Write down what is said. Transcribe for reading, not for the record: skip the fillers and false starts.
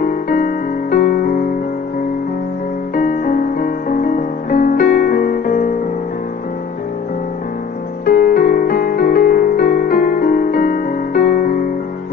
(no speech)